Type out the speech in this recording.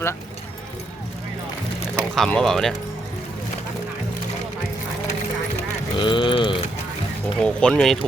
ละ ทองคำว่าเปล่าวะเนี่ย โอ้โหค้นอยู่ในถุง